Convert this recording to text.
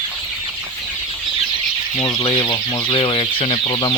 Можливо, якщо не продамо.